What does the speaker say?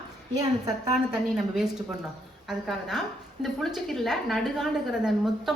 ஏன் அந்த சத்தான தண்ணி நம்ம வேஸ்ட் பண்ணோம்? அதுக்காக தான் இந்த புளிச்சக்கீரையில் நடுகாண்டுக்கிறத மொத்தம்.